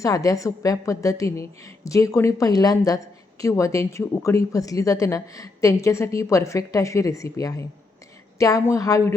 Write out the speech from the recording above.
साध्या सोप्या पद्धतीने जे कोणी पहिल्यांदाच किंवा त्यांची उकडी फसली जाते ना, त्यांच्यासाठी परफेक्ट अशी रेसिपी आहे. त्यामुळे हा व्हिडिओ.